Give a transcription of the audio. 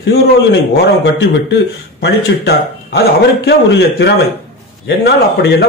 ஹீரோயினை ஓரம் கட்டிவிட்டு பளிச்சிட்டார். அது அவருக்கே உரிய திறமை. என்னால் அப்படியெல்லாம்.